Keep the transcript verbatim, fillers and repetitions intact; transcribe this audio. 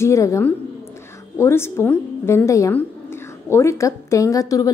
ஜீரகம், ஒரு ஸ்பூன் வெந்தயம், ஒரு கப் தேங்காய் துருவல்.